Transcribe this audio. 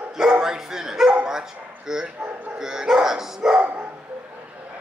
Do the right finish. Watch. Good. Good. Yes.